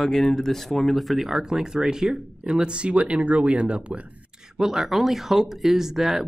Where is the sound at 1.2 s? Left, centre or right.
Centre.